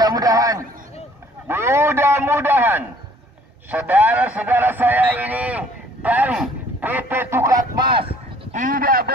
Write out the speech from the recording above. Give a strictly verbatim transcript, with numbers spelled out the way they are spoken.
Mudah-mudahan, mudah-mudahan saudara-saudara saya ini dari P T Tukad Mas tidak.